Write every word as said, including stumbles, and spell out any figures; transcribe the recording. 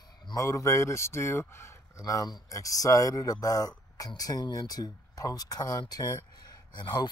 Motivated still, and I'm excited about continuing to post content and hopefully.